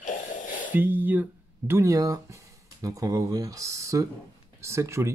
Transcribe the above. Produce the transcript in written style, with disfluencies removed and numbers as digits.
Fille Dounia. Donc on va ouvrir cette jolie.